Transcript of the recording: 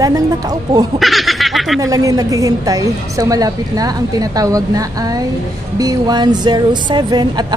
Nang nakaupo. Ako na lang yung naghihintay. So malapit na ang tinatawag na ay B107 at